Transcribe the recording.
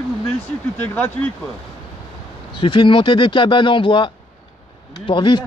Vous venez ici, tout est gratuit quoi. Suffit de monter des cabanes en bois pour vivre.